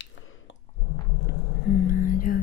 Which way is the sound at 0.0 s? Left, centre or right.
Left.